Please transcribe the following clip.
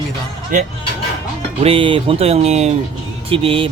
예. 우리 본토 형님 TV.